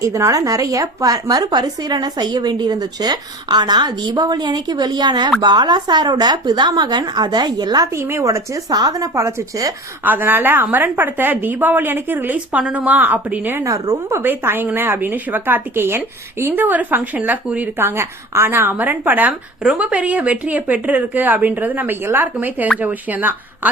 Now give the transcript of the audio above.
இதனால நிறைய மறுபரிசீலனை செய்ய வேண்டியிருந்துச்சு. ஆனா தீபாவளி அன்னைக்கு வெளியான பாலா சாரோட பிதாமகன் அதை எல்லாத்தையுமே உடைச்சு சாதனை படைச்சிச்சு. அதனால அமரன் படத்தை தீபாவளி அன்னைக்கு ரிலீஸ் பண்ணணுமா அப்படின்னு நான் ரொம்பவே தயங்கினேன் அப்படின்னு சிவகார்த்திகேயன் இந்த ஒரு ஃபங்க்ஷன்ல கூறியிருக்காங்க. ஆனா அமரன் படம் ரொம்ப பெரிய வெற்றியை பெற்றிருக்கு அப்படின்றது நம்ம எல்லாருக்குமே தெரிஞ்ச விஷயம் தான்.